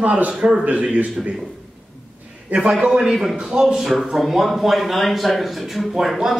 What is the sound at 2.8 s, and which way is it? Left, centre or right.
Speech, centre.